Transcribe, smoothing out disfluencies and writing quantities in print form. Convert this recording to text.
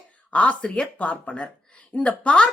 ஆசிரியர் பார்ப்பனர். இந்த